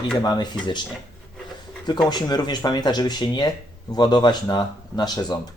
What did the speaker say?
Ile mamy fizycznie. Tylko musimy również pamiętać, żeby się nie władować na nasze ząbki.